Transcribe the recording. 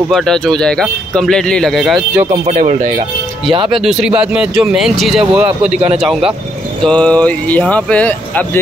ऊपर टच हो जाएगा, कम्प्लीटली लगेगा, जो कंफर्टेबल रहेगा। यहाँ पे दूसरी बात मैं जो मेन चीज़ है वो आपको दिखाना चाहूँगा। तो यहाँ पे आप।